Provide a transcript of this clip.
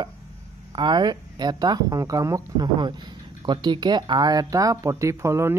আৰ এটা সংক্ৰামক নহয়। গতিকে আৰ এটা প্ৰতিফলনী।